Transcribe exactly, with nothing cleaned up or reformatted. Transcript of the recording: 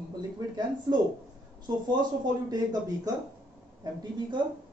liquid can flow. So first of all, you take the beaker, empty beaker.